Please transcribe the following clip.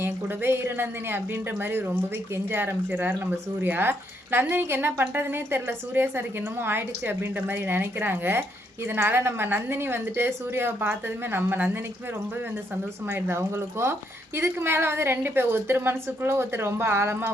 என் கூடவே இரு நந்தினி அப்படின்ற மாதிரி ரொம்பவே கெஞ்ச ஆரம்பிச்சிடறாரு நம்ம சூர்யா. நந்தினிக்கு என்ன பண்ணுறதுனே தெரில. சூர்யா சாருக்கு என்னமோ ஆயிடுச்சு அப்படின்ற மாதிரி நினைக்கிறாங்க. இதனால நம்ம நந்தினி வந்துட்டு சூர்யாவை பார்த்ததுமே நம்ம நந்தினிக்குமே ரொம்பவே வந்து சந்தோஷமாயிடுது அவங்களுக்கும். இதுக்கு மேலே வந்து ரெண்டு பேர் ஒருத்தர் மனசுக்குள்ளே ஒருத்தர் ரொம்ப ஆழமாக.